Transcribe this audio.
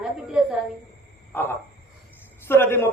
బిడ్డే స్వామి. ఆహా. సురతి.